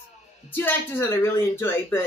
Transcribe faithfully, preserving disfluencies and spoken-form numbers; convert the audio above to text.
Two actors that I really enjoy, but.